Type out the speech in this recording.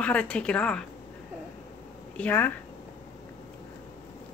How to take it off. Yeah?